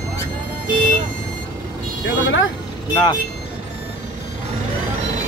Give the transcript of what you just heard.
দেওয়া যাবে না? না।